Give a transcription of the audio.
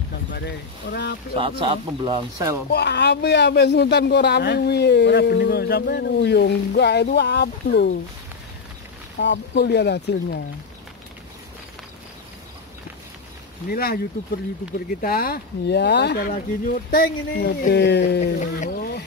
Gambare ora apik. Saat-saat pembelahan sel. Wah, apik apik Sultan kok rapi piye? Ora bening kok sampean. Oh, ya enggak, itu upload. Upload lihat hasilnya. Inilah youtuber-youtuber kita. Iya. Ada lagi nyuting ini. Nyuting. Oh.